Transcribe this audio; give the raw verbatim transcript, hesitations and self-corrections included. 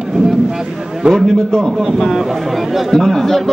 Road నిమిత్తం మన.